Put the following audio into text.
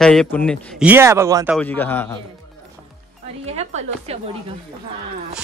ये पुण्य, ये है भगवान ताऊ जी का। हाँ हाँ। और ये है पलोसिया बॉडी का।